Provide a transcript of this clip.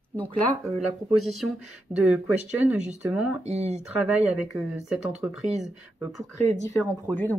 Donc là, la proposition de Qwestion, justement, il travaille avec cette entreprise pour créer différents produits.